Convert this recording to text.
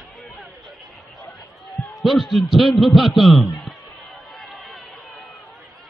First and 10 Hopatcong.